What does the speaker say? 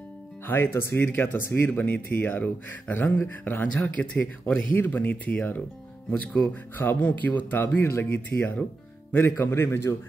हाय तस्वीर क्या तस्वीर बनी थी यारो, रंग रांझा के थे और हीर बनी थी यारो। मुझको ख्वाबों की वो ताबीर लगी थी यारो, मेरे कमरे में जो